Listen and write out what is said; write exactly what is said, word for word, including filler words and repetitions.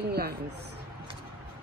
Lines.